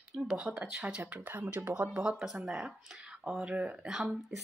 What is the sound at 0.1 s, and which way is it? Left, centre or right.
Speech, centre.